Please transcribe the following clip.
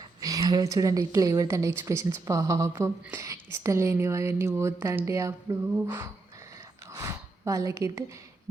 చూడండి ఇట్లా పెడతాండు ఎక్స్ప్రెషన్స్, పాపం ఇష్టం లేని అవన్నీ పోతుంటే అప్పుడు వాళ్ళకైతే.